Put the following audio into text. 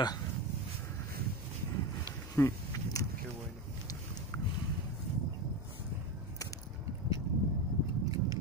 Qué bueno.